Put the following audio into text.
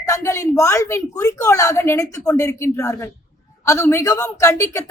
தங்களின் வாழ்வின் குறிக்கோளாக நினைத்துக் கொண்டிருக்கின்றார்கள். அது மிகவும் கண்டிக்க.